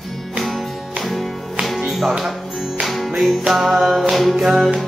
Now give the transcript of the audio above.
G ต่อนะครับ ไม่ต่างกัน